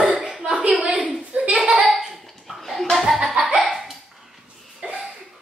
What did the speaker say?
Mommy wins.